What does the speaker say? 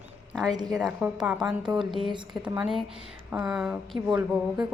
আর এদিকে দেখো পাপান তো লেস খেতে মানে কি বলবো ওকে।